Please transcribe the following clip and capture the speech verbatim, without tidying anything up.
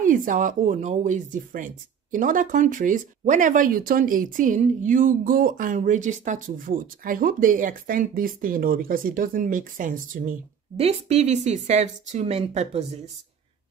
Is our own always different? In other countries, whenever you turn eighteen, you go and register to vote. I hope they extend this thing though, because it doesn't make sense to me. This P V C serves two main purposes.